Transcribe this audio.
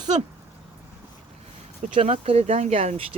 Bu Çanakkale'den gelmişti.